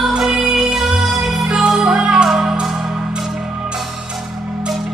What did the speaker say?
Me, lights go out.